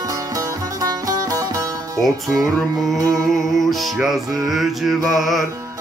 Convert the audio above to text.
Oturmuş yazıcılar.